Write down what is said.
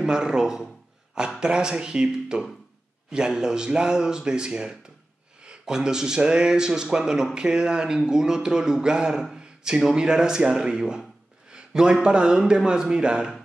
Mar Rojo, atrás Egipto y a los lados desierto. Cuando sucede eso es cuando no queda ningún otro lugar sino mirar hacia arriba. No hay para dónde más mirar.